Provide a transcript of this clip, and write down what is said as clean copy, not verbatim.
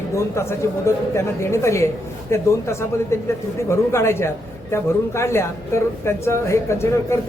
2 तासाची मुदत त्यांना देण्यात आली आहे. त्या 2 तासामध्ये त्यांनी त्या त्रुटी भरून काढायच्या. त्या भरून काढल्या तर त्यांचं हे कन्सिडर करतील.